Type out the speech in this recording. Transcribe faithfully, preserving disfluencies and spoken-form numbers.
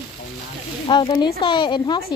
เอาตัวนี้ใส่เอ็นห้าสิบ.